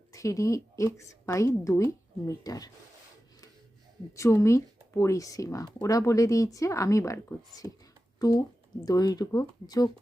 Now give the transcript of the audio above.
3x/2 metre. জমির পরিসীমা ওরা বলে দিয়েছে, আমি বার করছি। 2 দৈর্ঘ্য যোগ।